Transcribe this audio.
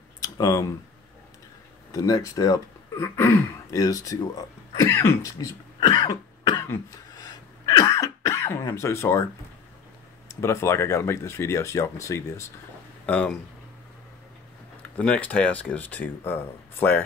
The next step is to excuse me. I'm so sorry, but I feel like I got to make this video so y'all can see this. The next task is to flash.